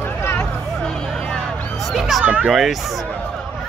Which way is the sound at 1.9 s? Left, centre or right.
Centre.